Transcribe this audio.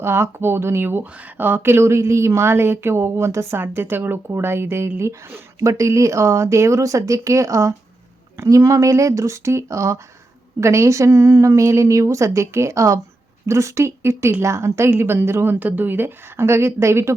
ಹಾಕ್ಬೋದು ನೀವು. ಕೆಲವರು ಇಲ್ಲಿ ಹಿಮಾಲಯಕ್ಕೆ ಹೋಗುವಂಥ ಸಾಧ್ಯತೆಗಳು ಕೂಡ ಇದೆ ಇಲ್ಲಿ. ಬಟ್ ಇಲ್ಲಿ ದೇವರು ಸದ್ಯಕ್ಕೆ ನಿಮ್ಮ ಮೇಲೆ ದೃಷ್ಟಿ, ಗಣೇಶನ ಮೇಲೆ ನೀವು ಸದ್ಯಕ್ಕೆ ದೃಷ್ಟಿ ಇಟ್ಟಿಲ್ಲ ಅಂತ ಇಲ್ಲಿ ಬಂದಿರುವಂಥದ್ದು ಇದೆ. ಹಾಗಾಗಿ ದಯವಿಟ್ಟು.